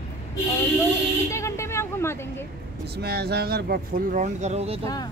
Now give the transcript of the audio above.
और दो कितने घंटे में आप घुमा देंगे? इसमें ऐसा अगर फुल राउंड करोगे तो।